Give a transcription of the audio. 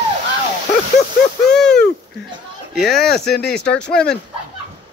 Yeah, Cindy, start swimming.